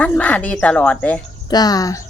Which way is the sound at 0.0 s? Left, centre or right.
Centre.